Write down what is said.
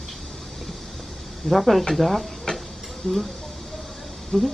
Sarap ng isda.